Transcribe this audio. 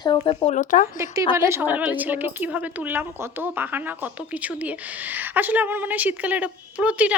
ওকে পোলোটা দেখতেই পারলে সকালবেলা ছেলেকে কিভাবে তুললাম, কত বাহানা কত কিছু দিয়ে। আসলে আমার মনে হয় শীতকালে এটা প্রতিটা।